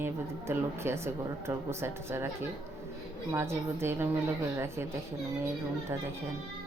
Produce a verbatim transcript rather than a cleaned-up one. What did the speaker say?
দিকটা লক্ষ্মী আছে, ঘরটা গোছায় টোছায় রাখে, মাঝে মধ্যে এলোমেলো করে রাখে। দেখেন মেয়ের রুমটা দেখেন।